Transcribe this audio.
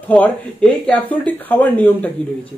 থর এই ক্যাপসুলটি খাওয়ার নিয়মটা কি রয়েছে?